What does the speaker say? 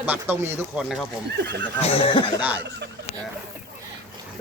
บัตรต้องมีทุกคนนะครับผมถึงจะเข้าไปข้างในได้นะฮะ